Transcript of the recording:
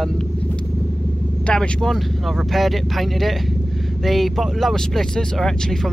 Damaged one, and I've repaired it, painted it. The lower splitters are actually from